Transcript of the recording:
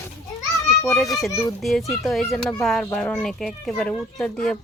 পরে দিছে দুধ দিয়েছি তো এই জন্য বারবার অনেক একেবারে উতলা দিয়ে।